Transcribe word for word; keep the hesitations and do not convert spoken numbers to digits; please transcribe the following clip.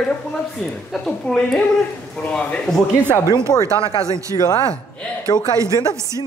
Eu pulo na piscina. Já tô pulei mesmo, né? Pulou uma vez? O Boquinha, você abriu um portal na casa antiga lá, é. Que eu caí dentro da piscina.